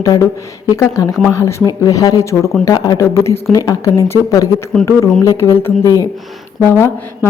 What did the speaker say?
ఉంటాడు. ఇక కనక మహాలక్ష్మి విహారీ చూడకుండా ఆ డబ్బు తీసుకుని అక్కడి నుంచి పరిగెత్తుకుంటూ రూమ్లోకి వెళ్తుంది. బావా, నా